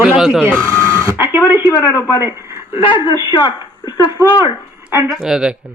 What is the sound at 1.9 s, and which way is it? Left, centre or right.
Speech, left.